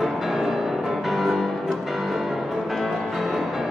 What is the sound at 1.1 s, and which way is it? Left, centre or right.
Music, centre.